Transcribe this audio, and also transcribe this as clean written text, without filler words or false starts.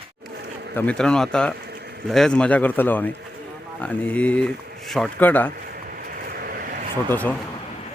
तर मित्रांनो, आता लयच मजा करतलो आम्ही आणि ही शॉर्टकट हा छोटंसं.